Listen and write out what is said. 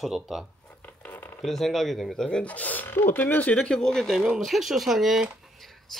맞춰줬다. 그런 생각이 듭니다. 또 어떤 면에서 이렇게 보게 되면 뭐 색수상의